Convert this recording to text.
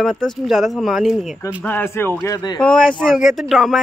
मतलब इसमें ज़्यादा सामान ही नहीं है। कंधा ऐसे हो गया दे। ओ ऐसे हो गया तो ड्रामा।